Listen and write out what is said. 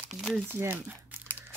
deuxième.